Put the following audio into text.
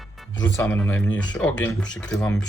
Wrzucamy na najmniejszy ogień, przykrywamy.